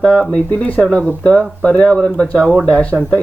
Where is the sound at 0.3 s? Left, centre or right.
Left.